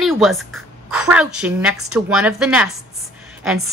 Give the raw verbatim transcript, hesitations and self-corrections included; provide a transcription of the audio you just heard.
Was crouching next to one of the nests and